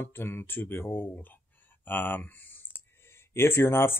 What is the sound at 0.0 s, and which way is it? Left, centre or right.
Speech, left.